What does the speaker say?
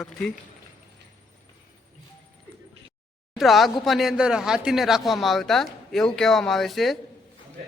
મિત્રો, આ ગુફાની અંદર હાથીને રાખવામાં આવતા એવું કહેવામાં આવે છે.